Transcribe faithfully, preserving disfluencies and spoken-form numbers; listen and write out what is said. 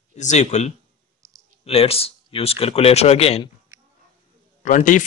Is equal, let's use calculator again, twenty.